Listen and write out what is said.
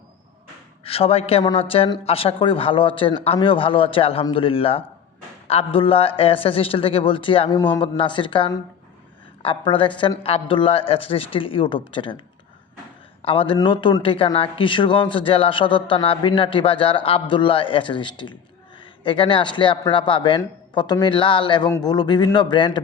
সবাই কেমন আছেন? আশা করি ভালো আছেন। আমিও ভালো আছি আলহামদুলিল্লাহ। আবদুল্লাহ SS still থেকে বলছি, আমি মোহাম্মদ নাসির খান। আপনারা দেখছেন Abdullah SS steel YouTube channel. আমাদের নতুন ঠিকানা কিশোরগঞ্জ জেলা সদর থানা, বিন্নাটি বাজার, আবদুল্লাহ SS still. এখানে আসলে আপনারা পাবেন প্রথমে লাল এবং ব্লু বিভিন্ন ব্র্যান্ড।